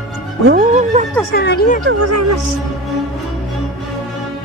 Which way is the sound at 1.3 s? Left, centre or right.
Left.